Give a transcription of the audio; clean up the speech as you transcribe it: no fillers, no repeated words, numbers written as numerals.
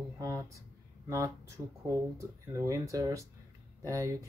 Hot, not too cold in the winters. You